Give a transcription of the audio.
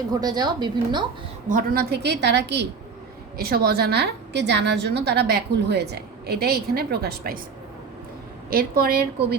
ঘটে যাওয়া বিভিন্ন ঘটনা থেকেই তারা কি এসব অজানাকে জানার জন্য তারা ব্যাকুল হয়ে যায়, এটাই এখানে প্রকাশ পাইছে। এরপরের কবিতা।